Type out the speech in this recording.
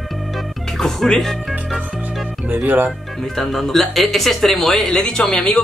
¿Qué cojones? Me violan. Me están dando. Es extremo, ¿eh? Le he dicho a mi amigo.